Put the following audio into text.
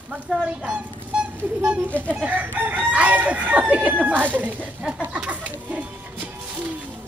Mag-sorry ka. Ay, mag-sorry ka na, mother.